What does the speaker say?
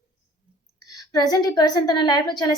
present ఈ person తన లైఫ్లో చాలా